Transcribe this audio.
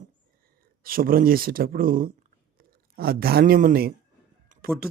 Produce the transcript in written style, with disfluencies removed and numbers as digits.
శుభ్రం చేసేటప్పుడు ఆ ధాన్యముని పొట్టు.